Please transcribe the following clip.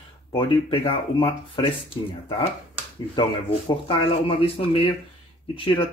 Pode pegar uma fresquinha, tá? Então eu vou cortar ela uma vez no meio e tira.